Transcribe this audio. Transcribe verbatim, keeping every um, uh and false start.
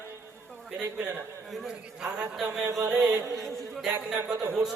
পেরেক পেরে না। আর একটা মেয়ে বলে, দেখ না কত হুশ।